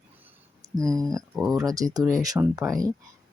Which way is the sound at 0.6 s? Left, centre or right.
Centre.